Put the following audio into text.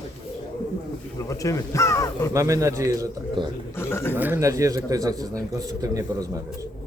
Zobaczymy. Mamy nadzieję, że tak. Tak. Mamy nadzieję, że ktoś zechce z nami konstruktywnie porozmawiać.